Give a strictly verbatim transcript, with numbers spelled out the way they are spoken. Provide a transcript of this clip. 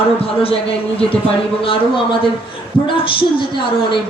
আরো ভালো জায়গায় নিয়ে যেতে পারি এবং আরো আমাদের প্রোডাকশন যাতে আরো অনেক।